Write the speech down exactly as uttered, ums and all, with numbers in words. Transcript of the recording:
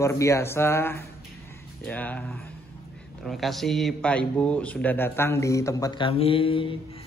Luar biasa. Ya. Terima kasih Pak Ibu sudah datang di tempat kami.